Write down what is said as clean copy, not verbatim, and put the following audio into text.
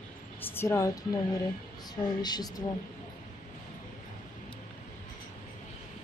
Стирают в номере свое вещество.